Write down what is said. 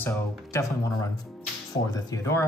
So definitely want to run for the Theodora.